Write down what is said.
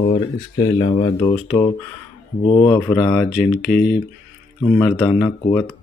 और इसके अलावा दोस्तों, वो अफराद जिनकी मर्दाना क़ुव्वत।